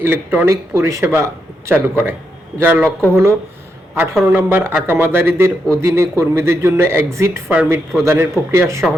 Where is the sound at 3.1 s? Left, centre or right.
Right.